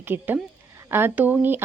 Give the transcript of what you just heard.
കിട്ടും. തൂങ്ങി.